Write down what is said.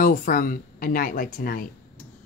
From a night like tonight.